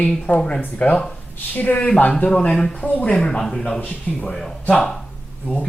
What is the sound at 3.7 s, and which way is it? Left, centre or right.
Speech, left.